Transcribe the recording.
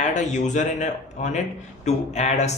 Add a user on it, to add a